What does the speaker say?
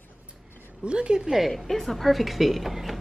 Look at that. It's a perfect fit.